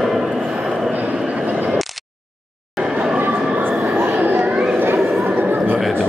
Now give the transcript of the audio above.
Look at the